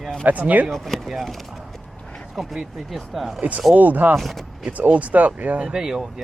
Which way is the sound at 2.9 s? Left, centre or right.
Centre.